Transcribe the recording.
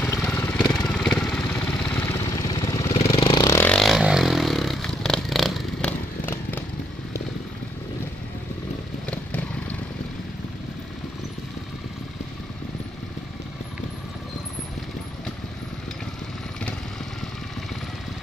(no speech)